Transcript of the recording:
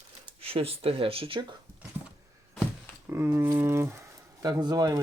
Щось з ТГшечок. Так називаємо.